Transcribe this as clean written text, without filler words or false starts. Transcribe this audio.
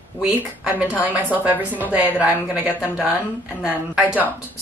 week. I've been telling myself every single day that I'm gonna get them done, and then I don't.